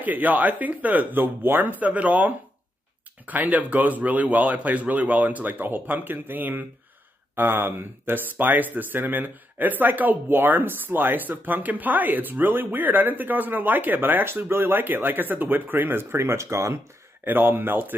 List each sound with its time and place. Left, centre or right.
0.0 s speech: right
1.7 s speech: right
17.2 s speech: right